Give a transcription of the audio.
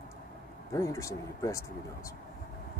Very interesting that you passed through those.